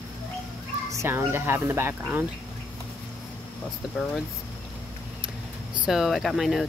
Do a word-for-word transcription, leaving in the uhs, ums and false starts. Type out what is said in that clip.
sound to have in the background, plus the birds. So I got my notes.